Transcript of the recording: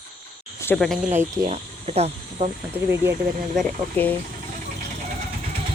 ഇഷ്ടപ്പെട്ടെങ്കിൽ ലൈക്ക് ചെയ്യുക കേട്ടോ. അപ്പം മറ്റൊരു വീഡിയോ ആയിട്ട് വരുന്നത് വരെ ഓക്കെ.